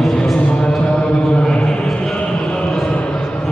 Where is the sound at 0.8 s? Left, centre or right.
Left.